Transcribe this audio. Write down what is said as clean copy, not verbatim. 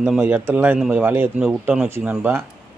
இந்த மாதிரி இடத்துலலாம் இந்த மாதிரி வலையை எடுத்துன்னு போய் விட்டோன்னு வச்சுக்க நண்பா.